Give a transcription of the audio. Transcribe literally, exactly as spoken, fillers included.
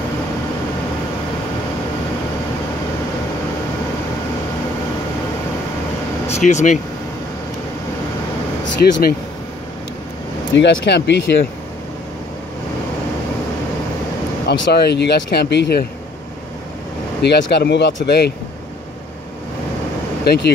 Excuse me. Excuse me. You guys can't be here. I'm sorry, you guys can't be here. You guys gotta move out today. Thank you.